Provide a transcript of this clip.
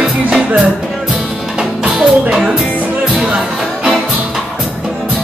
You do the pole dance, whatever you like.